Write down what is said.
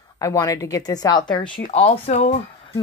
I wanted to get this out there. She also